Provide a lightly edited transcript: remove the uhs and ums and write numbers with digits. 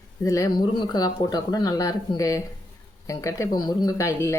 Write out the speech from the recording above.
இதில் முருங்கைக்காய் போட்டால் கூட நல்லா இருக்குங்க. என்கிட்ட இப்போ முருங்கைக்காய் இல்லை.